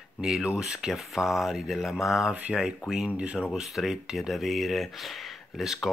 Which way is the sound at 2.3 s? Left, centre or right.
Right.